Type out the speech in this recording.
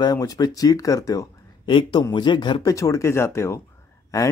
मुझ पे चीट करते हो, एक तो मुझे घर पे छोड़ के जाते हो।